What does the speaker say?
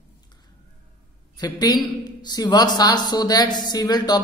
15, she works hard so that she will top.